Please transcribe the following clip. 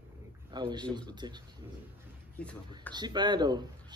I wish she was potential. She fine though.